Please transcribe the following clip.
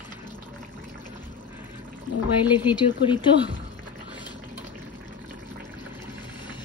মোবাইলে ভিডিও করি তো।